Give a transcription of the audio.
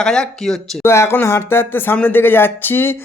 দেখা যাক কি হচ্ছে। তো এখন হাঁটতে হাঁটতে সামনের দিকে যাচ্ছি।